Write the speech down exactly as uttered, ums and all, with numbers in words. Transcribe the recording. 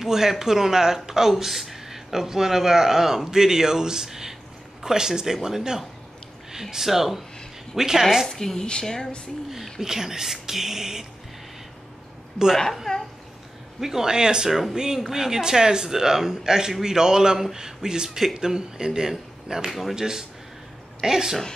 People had put on our posts of one of our um, videos questions they want to know. Yeah. So we kind of asking, you shall receive. We kind of scared, but we gonna answer them. We ain't, we ain't get a chance to um, actually read all of them. We just picked them, and then now we're gonna just answer them.